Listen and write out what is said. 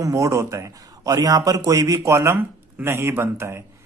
Mode होता है और यहाँ पर कोई भी कॉलम नहीं बनता है।